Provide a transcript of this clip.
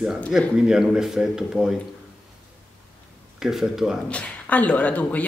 E quindi hanno un effetto poi. Che effetto hanno? Allora, dunque, gli